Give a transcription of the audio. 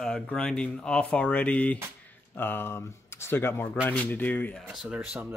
Grinding off already. Still got more grinding to do. Yeah, so there's some